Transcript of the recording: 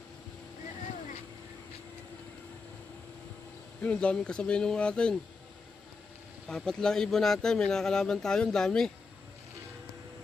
Yun, ang daming kasabay nung atin. Apat lang ibon natin, may nakalaban tayo, ang dami.